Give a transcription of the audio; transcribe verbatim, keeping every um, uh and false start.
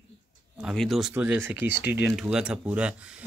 अभी दोस्तों जैसे कि एक्सीडेंट हुआ था पूरा।